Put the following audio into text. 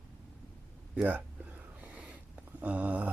Yeah.